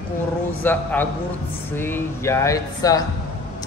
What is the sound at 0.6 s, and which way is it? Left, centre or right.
A man's voice, centre.